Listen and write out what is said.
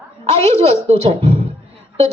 આ એ જ વસ્તુ છે. તો.